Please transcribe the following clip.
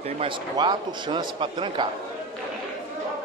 Tem mais 4 chances para trancar.